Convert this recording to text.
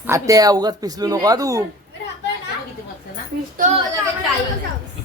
आत्या, उगाच पिसलू नको हा तू. तो लगेच.